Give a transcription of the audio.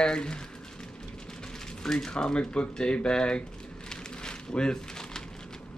Free comic book day bag with